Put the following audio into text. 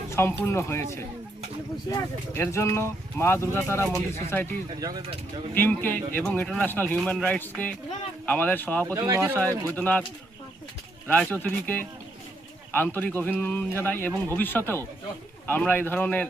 সম্পূর্ণ হয়েছে। এর জন্য মা দুর্গাতারা মন্দির সোসাইটির টিমকে এবং ইন্টারন্যাশনাল হিউম্যান রাইটসকে, আমাদের সভাপতি মহাশয় বৈদ্যনাথ রায়চৌধুরীকে আন্তরিক অভিনন্দন জানাই এবং ভবিষ্যতেও আমরা এই ধরনের।